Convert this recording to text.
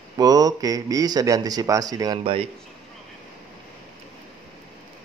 Oke, bisa diantisipasi dengan baik.